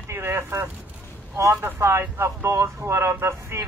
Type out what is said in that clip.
Anti-racist, on the side of those who are on the receiving.